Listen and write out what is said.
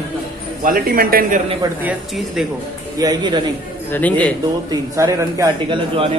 Quality maintain करनी पड़ती है। चीज देखो, ये आएगी रनिंग, रनिंग के 1 2 3 सारे रन के आर्टिकल है जो आने।